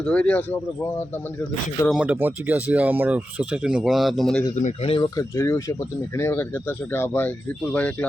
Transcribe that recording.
જોઈ રહ્યા છો, આપણે ભોળાનાથના મંદિરે દર્શન કરવા માટે પહોંચી ગયા છીએ. આ અમારા સોસાયટીનું ભોળાનાથનું મંદિર છે. તમે ઘણી વખત જોયું છે, પણ તમે ઘણી વખત કહેતા છો કે આ ભાઈ વિપુલભાઈ એકલા.